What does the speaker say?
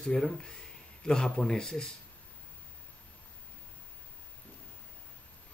Estuvieron los japoneses.